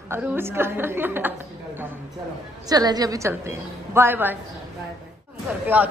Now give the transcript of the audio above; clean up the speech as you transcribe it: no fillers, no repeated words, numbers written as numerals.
अरूज का। चलो। चले जी, अभी चलते हैं। Bye bye. Bye bye. घर पे आ।